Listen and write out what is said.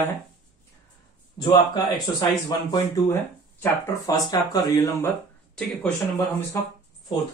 है जो आपका एक्सरसाइज 1.2 है, चैप्टर फर्स्ट है आपका रियल नंबर, ठीक है। क्वेश्चन नंबर हम इसका फोर्थ।